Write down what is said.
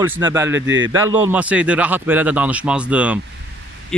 Polisinə bəllidir. Bəlli olmasaydı rahat belə də danışmazdım.